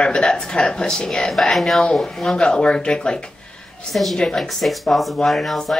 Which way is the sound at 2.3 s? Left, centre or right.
Centre.